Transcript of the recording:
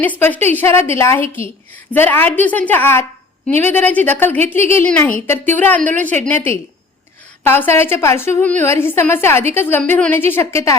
स्पष्ट इशारा दिला आहे की जर 8 दिवसांच्या आत निवेदनाची दखल घेतली गेली नाही, तर तीव्र आंदोलन छेडण्यात येईल. पावसाळ्याच्या पार्श्वभूमीवर ही समस्या अधिकच गंभीर होण्याची शक्यता.